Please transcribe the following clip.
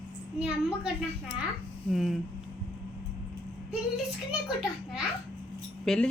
నీ అమ్మ కొట్టినా? పెళ్ళి చేసుకునే కొట్టినా? పెళ్ళి.